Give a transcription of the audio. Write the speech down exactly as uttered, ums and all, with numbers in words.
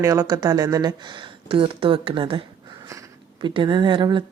പണികളൊക്കെ തലേന്ന് തന്നെ തീർത്ത് വെക്കണത്. പിറ്റേന്ന് നേരം.